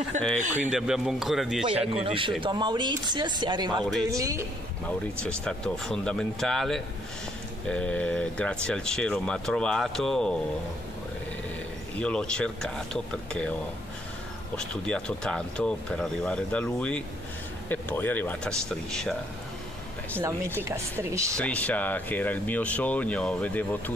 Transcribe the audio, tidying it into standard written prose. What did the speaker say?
Quindi abbiamo ancora 10 Poi hai anni di tempo. Conosciuto Maurizio, sei arrivato lì. Maurizio è stato fondamentale, grazie al cielo mi ha trovato, io l'ho cercato perché ho studiato tanto per arrivare da lui e poi è arrivata Striscia. Beh, la mitica Striscia. Striscia che era il mio sogno, vedevo tutti.